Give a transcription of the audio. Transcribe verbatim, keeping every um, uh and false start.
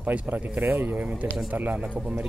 País para que crea y obviamente enfrentar la, la Copa América.